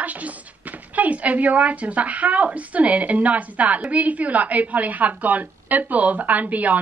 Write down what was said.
That's just placed over your items. Like, how stunning and nice is that? I really feel like Opoly have gone above and beyond.